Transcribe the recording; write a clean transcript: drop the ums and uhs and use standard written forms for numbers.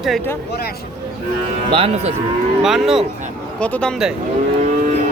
এটা 52 চাচ্ছি। 52। কত দাম দেয়?